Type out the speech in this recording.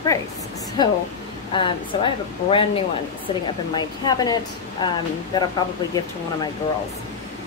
Price. So I have a brand new one sitting up in my cabinet that I'll probably give to one of my girls.